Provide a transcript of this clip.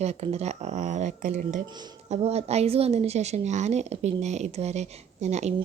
വെക്കലുണ്ട്. അപ്പോൾ ഐസ് വന്നതിന് ശേഷം ഞാൻ പിന്നെ ഇതുവരെ ഞാൻ.